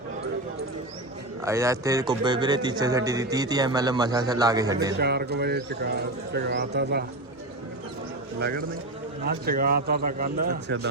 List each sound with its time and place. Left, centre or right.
1.4 s a man's voice: centre
4.9 s speech: right
8.4 s speech: right